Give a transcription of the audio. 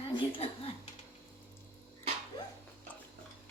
Nangis.